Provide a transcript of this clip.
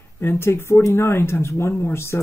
And take 49 times one more 7.